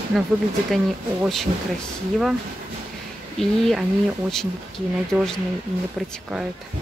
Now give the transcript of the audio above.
Но выглядят они очень красиво. И они очень такие надежные и не протекают.